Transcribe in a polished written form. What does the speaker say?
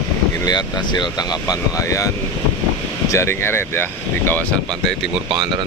Ini lihat hasil tangkapan nelayan jaring eret ya di kawasan pantai timur Pangandaran.